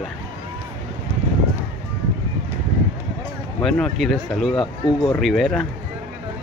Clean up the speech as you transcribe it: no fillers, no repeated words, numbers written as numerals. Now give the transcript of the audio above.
Bueno, aquí les saluda Hugo Rivera.